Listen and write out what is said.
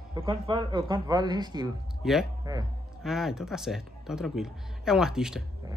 Eu canto vários estilos. E é? É. Ah, então tá certo. Então tranquilo. É um artista. É.